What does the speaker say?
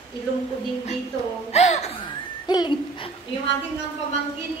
Ilong ko din dito. Yung aking ang pamangkin.